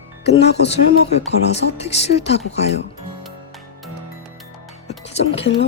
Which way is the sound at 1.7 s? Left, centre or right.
Centre.